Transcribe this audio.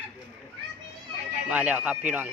มาแล้วครับพี่น้อง